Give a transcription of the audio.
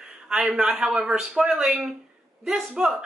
I am not, however, spoiling this book.